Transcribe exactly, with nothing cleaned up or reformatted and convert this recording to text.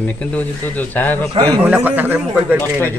କିନ୍ତୁ ଯୋଉ ଚାହା। ମୁଁ କଥା ମୁଁ କହିପାରିବିନି।